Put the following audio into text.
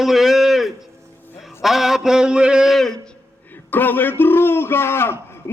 Болить, а болить, коли друга.